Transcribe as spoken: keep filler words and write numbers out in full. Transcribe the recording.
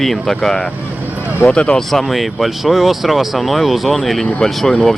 Такая. Вот это вот самый большой остров, основной Лузон или небольшой, ну, в